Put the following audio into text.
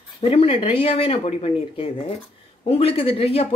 வெறுமனே ட்ரையாகவே நான் பொடி பண்ணியிருக்கேன். இது உங்களுக்கு இது ட்ரையாக.